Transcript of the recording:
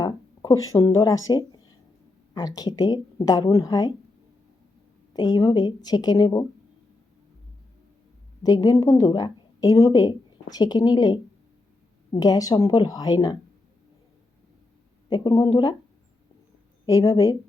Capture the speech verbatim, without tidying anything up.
খুব সুন্দর আসে আর খেতে দারুণ হয়। এইভাবে ছেঁকে নেব। দেখবেন বন্ধুরা, এইভাবে ছেঁকে নিলে গ্যাস অম্বল হয় না। দেখুন বন্ধুরা, এইভাবে।